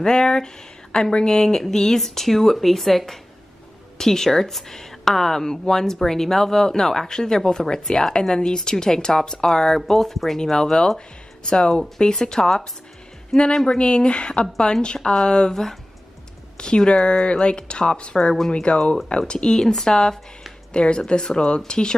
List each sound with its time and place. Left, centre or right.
0.0 s speech: centre
13.7 s speech: left
15.5 s speech: centre
16.5 s speech: left